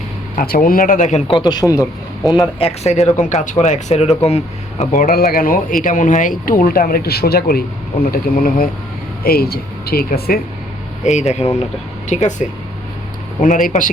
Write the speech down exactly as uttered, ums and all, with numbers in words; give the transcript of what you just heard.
আচ্ছা, ওড়নাটা দেখেন কত সুন্দর। ওনার এক সাইড এরকম কাজ করা, এক সাইড এরকম বর্ডার লাগানো। এটা মনে হয় একটু উল্টা, আমরা একটু সোজা করি ওড়নাটাকে মনে হয়। এই যে, ঠিক আছে। এই দেখেন ওড়নাটা, ঠিক আছে। ওনার এই পাশে।